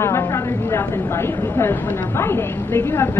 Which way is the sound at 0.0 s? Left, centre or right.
Left.